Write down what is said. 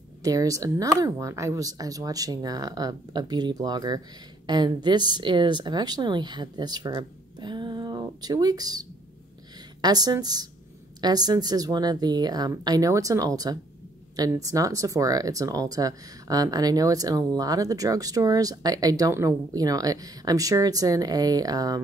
There's another one. I was watching a beauty blogger, and this is, I've actually only had this for about 2 weeks. Essence. Essence is one of the, I know it's in Ulta, and it's not in Sephora, it's in Ulta. And I know it's in a lot of the drugstores. I don't know, you know, I'm sure it's in a